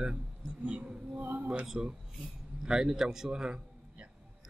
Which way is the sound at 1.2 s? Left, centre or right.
Right.